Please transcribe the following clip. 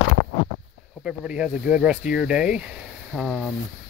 Hope everybody has a good rest of your day.